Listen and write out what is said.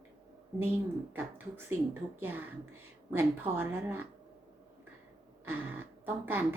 นิ่งกับทุกสิ่งทุกอย่าง เหมือนพอแล้วล่ะ ต้องการ